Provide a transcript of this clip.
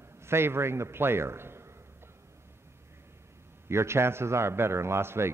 Favoring the player. Your chances are better in Las Vegas.